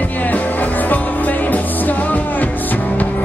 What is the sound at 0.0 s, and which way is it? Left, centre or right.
Music, left.